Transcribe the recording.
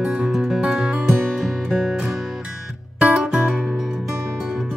(no speech)